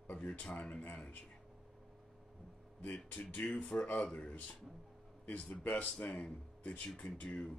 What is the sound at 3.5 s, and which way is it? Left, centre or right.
Speech, left.